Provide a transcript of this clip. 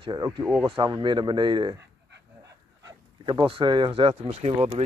Ook die oren staan wat meer naar beneden. Ik heb al eens gezegd, misschien wat een beetje.